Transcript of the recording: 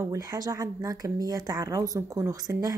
أول حاجة عندنا كمية تاع الروز نكونوا غسلناه.